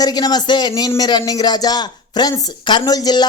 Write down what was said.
అందరికీ నమస్తే, నేను మీ రన్నింగ్ రాజా. ఫ్రెండ్స్, కర్నూలు జిల్లా.